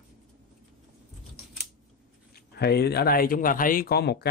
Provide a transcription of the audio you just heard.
Thì ở đây chúng ta thấy có một.